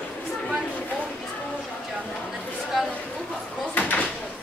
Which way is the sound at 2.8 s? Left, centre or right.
Centre.